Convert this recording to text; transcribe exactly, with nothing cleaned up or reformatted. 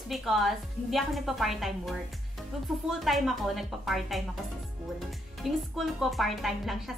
Because hindi ako nagpa-part-time work. Kung full-time ako, nagpa-part-time ako sa school. Yung school ko, part-time lang siya.